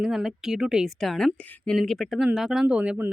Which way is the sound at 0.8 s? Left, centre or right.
Centre.